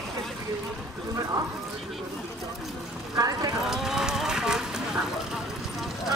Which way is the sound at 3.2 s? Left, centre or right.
Right.